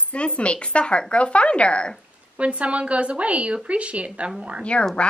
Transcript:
Absence makes the heart grow fonder. When someone goes away, you appreciate them more. You're right.